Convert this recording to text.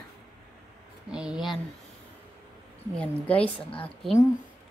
Ayan. Ayan guys, ang aking